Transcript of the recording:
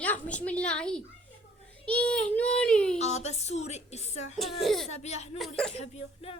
Bismillahi. Nuri. Abi Suri İsa Sabih Nuri Habih.